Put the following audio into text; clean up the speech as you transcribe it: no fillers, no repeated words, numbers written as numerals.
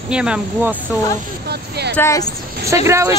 Nie mam głosu. Cześć! Przegrałyśmy.